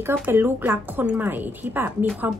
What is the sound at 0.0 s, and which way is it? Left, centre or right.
Speech, centre.